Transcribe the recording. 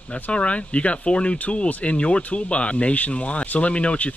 That's all right. You got 4 new tools in your toolbox nationwide. So let me know what you